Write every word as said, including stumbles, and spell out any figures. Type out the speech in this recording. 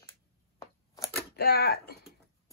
That.